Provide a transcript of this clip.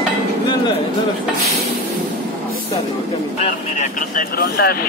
మీరు ఎక్కడ దగ్గర ఉంటే.